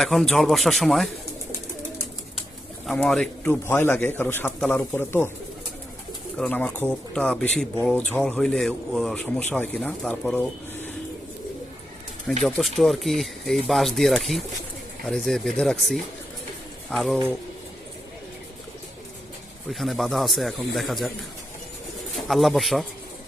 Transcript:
এখন ঝড় বর্ষার সময় আমার একটু ভয় লাগে, কারণ সাততলার উপরে তো, কারণ আমার খোপটা বেশি বড় ঝড় হইলে সমস্যা হয় কিনা। তারপরেও আমি যথেষ্ট আর কি এই বাঁশ দিয়ে রাখি, আর এই যে বেঁধে রাখছি, আরও ওইখানে বাধা আছে। এখন দেখা যাক, আল্লাহ ভরসা।